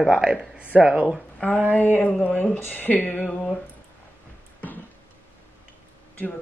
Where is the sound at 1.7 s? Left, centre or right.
Left.